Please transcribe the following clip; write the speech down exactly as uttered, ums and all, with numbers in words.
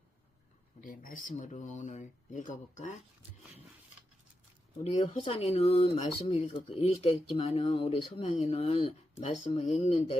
우리 말씀으로 오늘 읽어볼까? 우리 호산이는 말씀을 읽, 읽겠지만은 우리 소명이는 말씀을 읽는데.